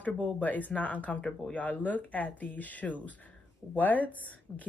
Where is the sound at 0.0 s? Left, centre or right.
Left.